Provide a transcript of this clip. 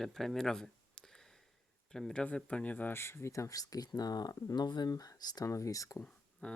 Premierowy. Premierowy, ponieważ witam wszystkich na nowym stanowisku.